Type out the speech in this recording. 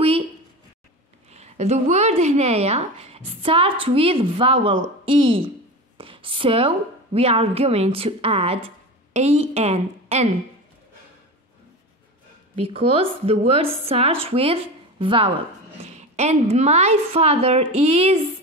The word هنايا start with vowel E, so we are going to add A N, N, because the word starts with vowel. And my father is.